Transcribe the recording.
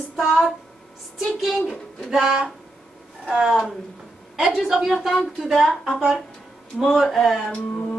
Start sticking the edges of your tongue to the upper.